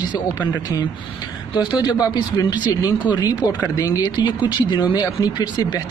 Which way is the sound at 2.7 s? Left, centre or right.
Left.